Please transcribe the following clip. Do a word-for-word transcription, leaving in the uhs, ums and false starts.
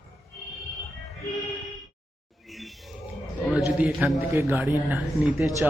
তোমরা যদি এখান থেকে গাড়ি নিতে চাও।